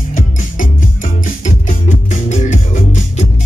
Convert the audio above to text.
(no speech)